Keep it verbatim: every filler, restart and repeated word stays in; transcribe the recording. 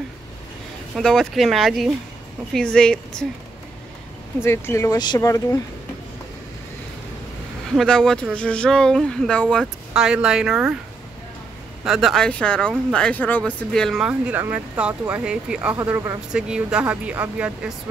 ودوت كريم عادي، وفي زيت زيت للوش برضو، ودوت روجوجو، دوت ايلاينر، لا ده eye shadow، ده eye shadow بس بيلمع. دي الألوان بتاعته اهي، في أخضر وبنفسجي وذهبي، أبيض، أسود.